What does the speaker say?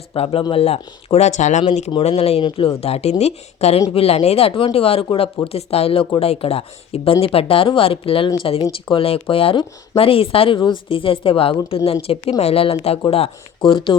Problem వల్ల కూడా చాలామందికి 300 యూనిట్లు దాటింది కరెంటు బిల్ అనేది. అటువంటి వారు కూడా పూర్తి స్థాయిలో కూడా ఇక్కడ ఇబ్బంది పడ్డారు. వారి పిల్లలను చదివించుకోలేకపోయారు. మరి ఈసారి రూల్స్ తీసేస్తే బాగుంటుందని చెప్పి మహిళలంతా కూడా కోరుతూ.